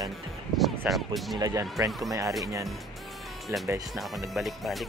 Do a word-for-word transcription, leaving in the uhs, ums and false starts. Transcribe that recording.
Sarap food nila dyan. Friend ko may-ari niyan. Ilang beses na ako nagbalik-balik.